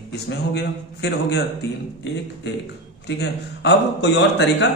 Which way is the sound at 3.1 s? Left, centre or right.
Left.